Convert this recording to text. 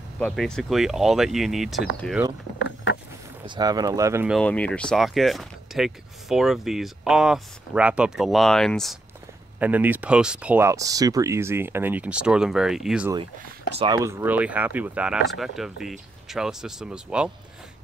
But basically all that you need to do is have an 11 millimeter socket, take 4 of these off, wrap up the lines, and then these posts pull out super easy, and then you can store them very easily. So I was really happy with that aspect of the trellis system as well.